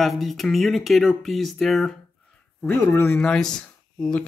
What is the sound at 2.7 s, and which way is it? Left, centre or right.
Speech, left.